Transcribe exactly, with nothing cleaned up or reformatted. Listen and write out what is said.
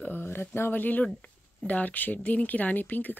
రత్నావళిలో dark shade, దీనికి రాణి pink.